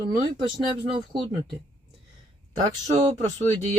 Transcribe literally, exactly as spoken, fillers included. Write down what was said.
Ну і почне знов худнути. Так що про свою діяльність.